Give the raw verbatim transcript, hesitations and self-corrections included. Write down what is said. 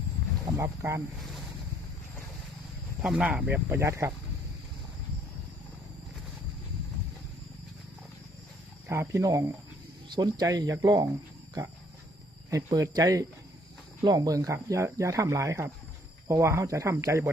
สำหรับการ ทำหน้าแบบประหยัดครับ ถ้าพี่น้องสนใจอยากลองก็ ให้เปิดใจ ลองเบิ่งครับ อย่าอย่าทำหลายครับ เพราะว่าเราจะทำใจบ่